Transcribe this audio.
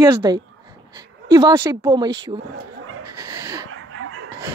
Одеждой и вашей помощью.